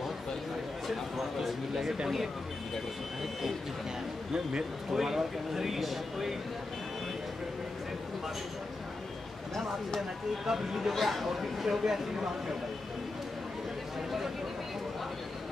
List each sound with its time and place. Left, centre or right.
0.8 s a sound: centre
4.3 s speech: right
4.9 s speech: centre
10.4 s speech: centre
10.9 s speech: centre